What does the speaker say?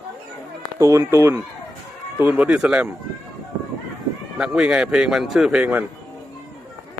ตูน ตูน ตูนบอดี้สแลม นักวิ่งไงเพลงมันชื่อเพลงมัน